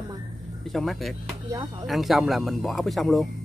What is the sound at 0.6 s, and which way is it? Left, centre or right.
Speech, centre.